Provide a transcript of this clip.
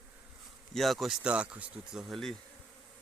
Якось так, ось тут взагалі.